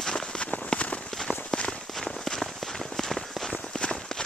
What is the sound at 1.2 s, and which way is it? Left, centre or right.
Walk, left.